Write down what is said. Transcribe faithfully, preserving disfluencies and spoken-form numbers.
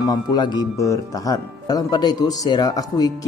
Mampu lagi bertahan. Dalam pada itu, Sarah akui.